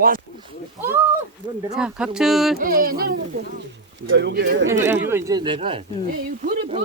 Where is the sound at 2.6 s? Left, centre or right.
Right.